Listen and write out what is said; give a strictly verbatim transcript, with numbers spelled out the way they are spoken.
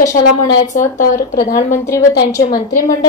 कशाला म्हणायचं? तर प्रधानमंत्री व त्यांचे मंत्रिमंडळ.